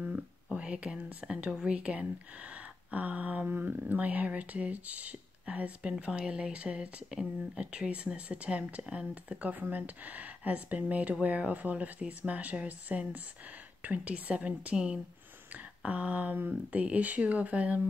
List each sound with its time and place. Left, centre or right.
0.0 s whispering: right
1.6 s speech: right
2.5 s a sound: right
5.4 s speech: right
11.2 s a sound: right
13.8 s speech: right